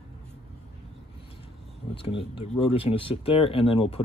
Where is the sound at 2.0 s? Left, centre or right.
Centre.